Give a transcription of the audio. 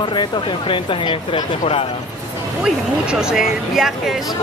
Retos te enfrentas en esta temporada? Uy, muchos, viajes.